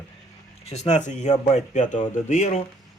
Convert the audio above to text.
16 ГБ 5 DDR.